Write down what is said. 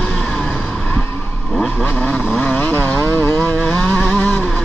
(no speech)